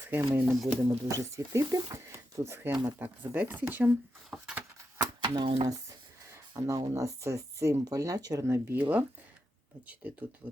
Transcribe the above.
Схемою не будемо дуже світити. Тут схема так з бекстічем. Вона у нас це символьна, чорно-біла. Бачите, тут.